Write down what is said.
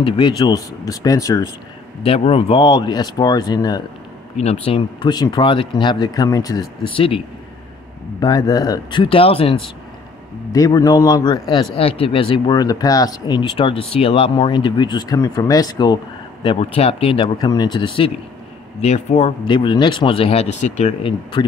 Individuals, dispensers that were involved as far as in the, you know what I'm saying, pushing product and having it come into the city. By the 2000s, they were no longer as active as they were in the past, and you started to see a lot more individuals coming from Mexico that were tapped in, that were coming into the city. Therefore, they were the next ones that had to sit there and pretty